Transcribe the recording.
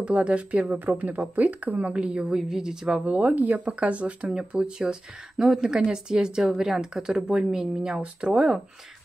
Была даже первая пробная попытка, вы могли ее видеть во влоге, я показывала, что у меня получилось. Но вот, наконец-то, я сделала вариант, который более-менее меня устроил.